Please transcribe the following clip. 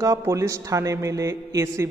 Police ಠಾಣೆ ಮೇಲೆ ACB.